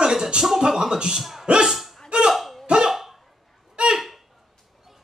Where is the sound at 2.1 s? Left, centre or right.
Right.